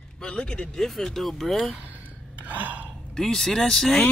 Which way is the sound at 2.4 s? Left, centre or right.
Right.